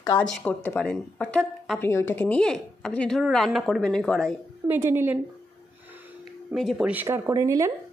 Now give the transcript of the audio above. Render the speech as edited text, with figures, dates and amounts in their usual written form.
কাজ করতে পারেন। অর্থাৎ আপনি ওইটাকে নিয়ে আপনি ধরুন রান্না করবেন, ওই কড়াই মেজে নিলেন, মেজে পরিষ্কার করে নিলেন।